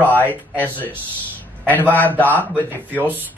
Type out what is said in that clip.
Right as is. And we are done with the first.